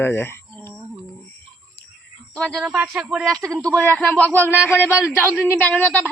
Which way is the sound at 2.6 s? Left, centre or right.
Centre.